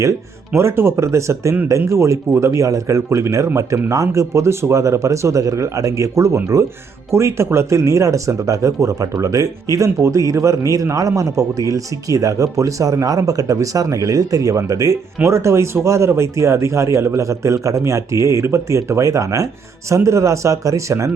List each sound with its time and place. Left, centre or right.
0.5 s speech: right